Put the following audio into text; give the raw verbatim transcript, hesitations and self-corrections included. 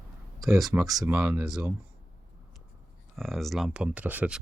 To jest maksymalny zoom. Z lampą troszeczkę.